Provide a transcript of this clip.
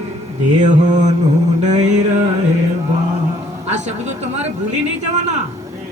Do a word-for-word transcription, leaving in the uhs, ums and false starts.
દેહનું નહીં રહે ભાન. આ શબ્દો તમારે ભૂલી નહીં જવાના.